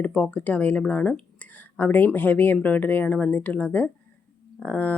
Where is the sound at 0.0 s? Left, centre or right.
Centre.